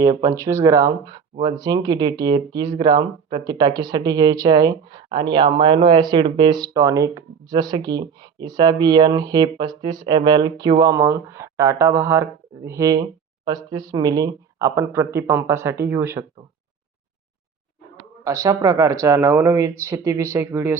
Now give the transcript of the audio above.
25 ग्राम व zinc EDTA 30 ग्राम प्रति टाकीसाठी घ्यायचे आहे. आणि amino acid based tonic जसं की इसाबियन हे 35 ml किंवा मग टाटा बहार हे 35 मिली आपण प्रतिपंपासाठी घेऊ शकतो. अशा प्रकारच्या नवनवीन शेतीविषयक व्हिडिओ.